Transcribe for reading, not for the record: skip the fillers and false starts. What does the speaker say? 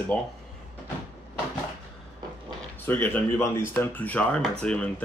Bon. C'est sûr que j'aime mieux vendre des items plus chers, mais tu sais, en même temps.